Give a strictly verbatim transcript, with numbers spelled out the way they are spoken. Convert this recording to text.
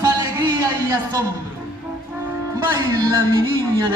Alegría y asombro. Baila mi niña.